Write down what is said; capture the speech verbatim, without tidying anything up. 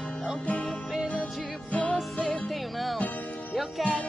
Não tenho pena de você, tenho não. Eu quero.